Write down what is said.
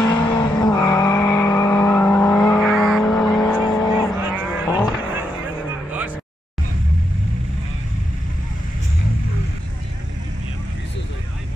(no speech)